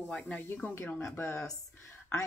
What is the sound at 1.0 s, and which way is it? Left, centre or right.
Speech, left.